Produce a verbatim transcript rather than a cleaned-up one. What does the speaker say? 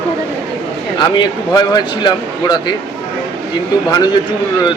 আমি একটু ভয় ভয় ছিলাম গোড়াতে, কিন্তু ভানু জেঠুর।